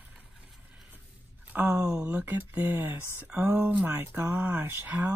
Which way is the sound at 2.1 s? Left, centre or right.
Right.